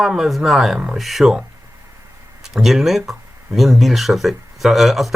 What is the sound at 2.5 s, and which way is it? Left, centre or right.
Speech, centre.